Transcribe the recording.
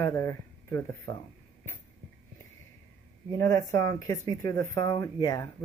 Other through the phone. You know that song, Kiss Me Through the Phone? Yeah.